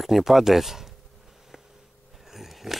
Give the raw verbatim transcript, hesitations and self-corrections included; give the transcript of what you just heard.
Не падает.